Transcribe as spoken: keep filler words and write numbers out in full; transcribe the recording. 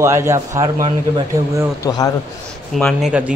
आज आप हार मान के बैठे हुए हो तो हार मानने का दिन।